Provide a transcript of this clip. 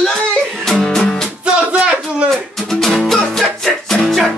So sexually.